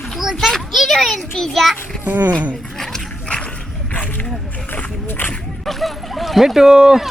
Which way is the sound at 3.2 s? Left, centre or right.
Left.